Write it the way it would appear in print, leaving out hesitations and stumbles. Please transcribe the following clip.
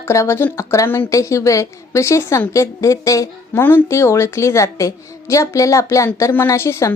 11 वाजून 11 मिनिटे ही वेळ विशेष संकेत देते म्हणून ती ओळखली जाते, जी आपल्याला आपल्या अंतर्मनाशी.